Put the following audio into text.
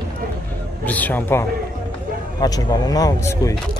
Бриз шампан. Ҳарчанд балон нав дискои.